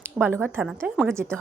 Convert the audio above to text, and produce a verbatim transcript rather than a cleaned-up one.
বালুরঘাট থানাতে আমাকে যেতে হবে।